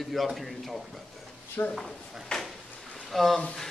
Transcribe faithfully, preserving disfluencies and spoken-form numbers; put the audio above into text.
Give you the opportunity to talk about that. Sure. Um,